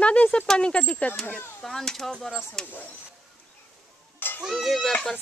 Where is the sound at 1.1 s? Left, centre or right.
Left.